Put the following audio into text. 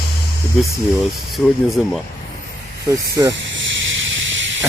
І без снігу. Сьогодні зима. Це все.